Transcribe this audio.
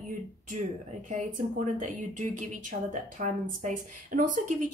You do, okay? It's important that you do give each other that time and space, and also give each